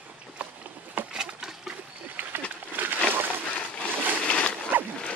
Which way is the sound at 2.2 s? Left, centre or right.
Right.